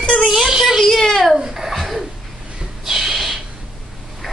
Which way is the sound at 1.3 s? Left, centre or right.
Centre.